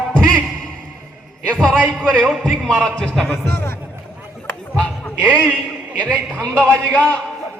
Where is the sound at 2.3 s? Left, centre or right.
Centre.